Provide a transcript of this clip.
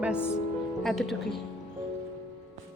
ব্যাস এতটুকুই।